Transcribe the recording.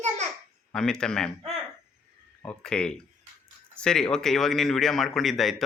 Amita ma'am. Okay, ಸರಿ, okay. ಇವಾಗ ನೀನು ವಿಡಿಯೋ ಮಾಡ್ಕೊಂಡಿದ್ದಾಯ್ತು.